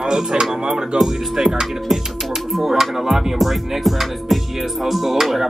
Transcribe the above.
I don't take my mama to go eat a steak, I get a bitch a 4 for 4. Walk in the lobby and break next round, this bitch, yes, hoes galore. I got